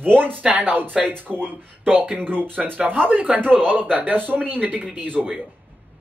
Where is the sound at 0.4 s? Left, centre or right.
Right.